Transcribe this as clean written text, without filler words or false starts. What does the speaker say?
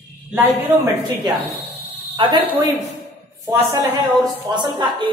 लाइक्रोमेट्री क्या है? अगर कोई फॉसल है और उस फॉसल का